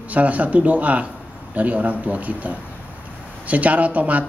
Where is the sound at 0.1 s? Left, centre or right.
Right.